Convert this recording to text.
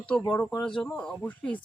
তো বড় করার জন্য অবশ্যই।